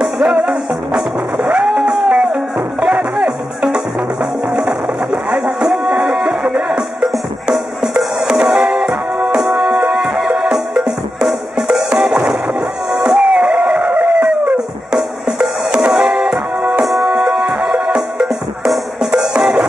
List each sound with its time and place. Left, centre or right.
0.0 s music: centre
1.5 s music: centre
1.9 s music: centre
5.3 s music: centre
12.9 s a sound: centre
14.9 s music: centre
17.6 s music: centre
18.2 s music: centre